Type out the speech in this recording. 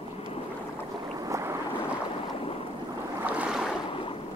(no speech)